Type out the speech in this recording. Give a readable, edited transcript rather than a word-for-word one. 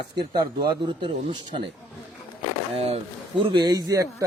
আজকের তার দোয়া দুরুদের অনুষ্ঠানে পূর্বে এই যে একটা